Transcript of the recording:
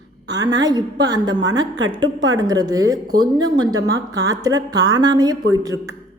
ஆனால் இப்போ அந்த மனக்கட்டுப்பாடுங்கிறது கொஞ்சம் கொஞ்சமாக காற்றுல காணாமையே போயிட்டுருக்கு.